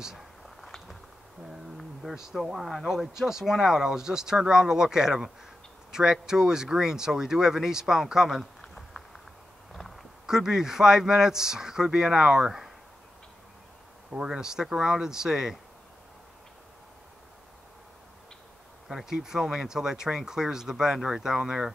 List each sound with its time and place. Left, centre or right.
2.1 s speech: centre
5.9 s a sound: centre
6.2 s speech: centre
8.5 s a sound: centre
10.2 s speech: centre
14.1 s speech: centre
18.9 s speech: centre